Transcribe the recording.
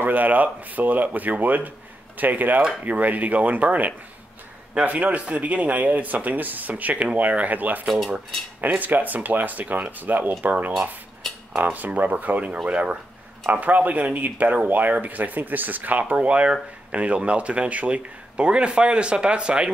Cover that up, fill it up with your wood, take it out, you're ready to go and burn it. Now, if you noticed in the beginning, I added something. This is some chicken wire I had left over, and it's got some plastic on it, so that will burn off, some rubber coating or whatever. I'm probably going to need better wire because I think this is copper wire, and it'll melt eventually. But we're going to fire this up outside.